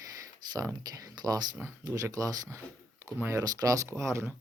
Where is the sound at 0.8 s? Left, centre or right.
Right.